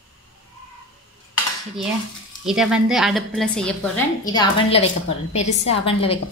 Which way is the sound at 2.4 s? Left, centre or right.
Centre.